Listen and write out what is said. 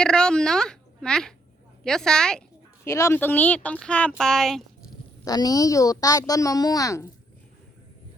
ร่มเนาะมา เลี้ยวซ้าย ที่ร่มตรงนี้ต้องข้ามไป ตอนนี้อยู่ใต้ต้นมะม่วง